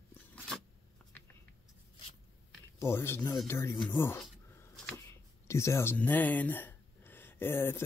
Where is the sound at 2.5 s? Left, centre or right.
Centre.